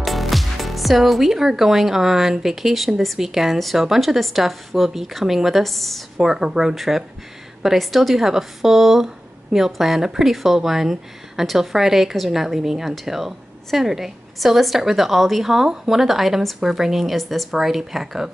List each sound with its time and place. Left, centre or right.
0.0 s a woman's voice: centre
6.1 s a woman's voice: centre